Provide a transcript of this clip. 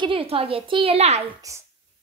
Du Tage, 10 likes.